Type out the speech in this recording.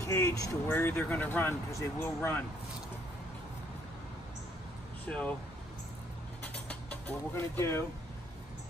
Cage to where they're going to run, because they will run. So what we're going to do